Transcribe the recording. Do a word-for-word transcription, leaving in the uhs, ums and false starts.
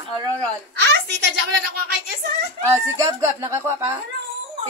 Oh, Ron. Ah, si Tita Jack wala nakuha kahit isa. Oh, si Gab Gab, nakakuha ka?